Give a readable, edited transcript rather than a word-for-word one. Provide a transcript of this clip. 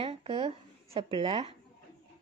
Ke sebelah.